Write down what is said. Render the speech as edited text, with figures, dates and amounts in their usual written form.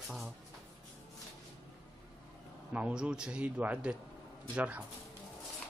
مع وجود شهيد وعدة جرحى.